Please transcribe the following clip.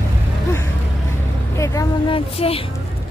এটা মনে হচ্ছে।